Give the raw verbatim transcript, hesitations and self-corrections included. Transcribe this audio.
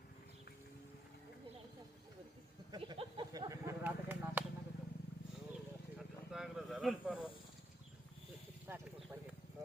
आता काही नाश्ता नका करू. चांगलं झालं परवा.